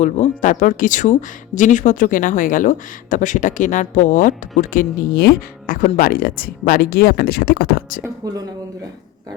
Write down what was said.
বলবো। তারপর কিছু জিনিসপত্র কেনা হয়ে গেল। তারপর সেটা কেনার পর তুপুরকে নিয়ে এখন বাড়ি যাচ্ছি। বাড়ি গিয়ে আপনাদের সাথে কথা হচ্ছে। হলো না বন্ধুরা, কারণ।